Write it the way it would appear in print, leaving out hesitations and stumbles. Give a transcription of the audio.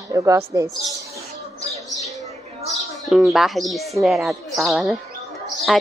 Eu gosto desse. Em barra de cinerado que fala, né? Aí